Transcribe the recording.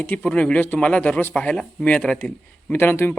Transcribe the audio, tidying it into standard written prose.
माहितीपूर्ण व्हिडिओज तुम्हाला दररोज पाहायला मिळत राहतील. मित्रांनो, तुम्ही.